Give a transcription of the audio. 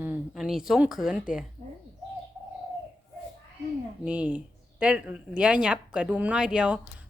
อันนี้ทรงเขินเตี่ย นี่ แต่เหลียหยับกระดุมน้อยเดียว